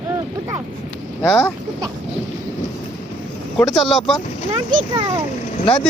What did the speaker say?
हा, कुठे चाललो आपण? नदी.